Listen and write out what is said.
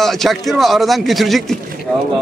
Çaktırma, aradan götürecektik.